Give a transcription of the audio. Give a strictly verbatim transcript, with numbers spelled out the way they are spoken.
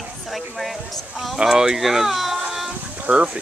So I can wear it all month Oh, you're gonna... long. Perfect.